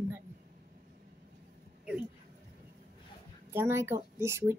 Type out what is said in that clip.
Then I got this, which